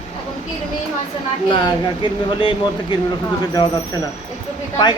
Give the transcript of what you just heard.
এখন কৃমি হয়েছে নাকি? না, কৃমি হলে এই মুহূর্তে কৃমির ওষুধ ওকে দেওয়া যাচ্ছে না। একটু ভিটামিন।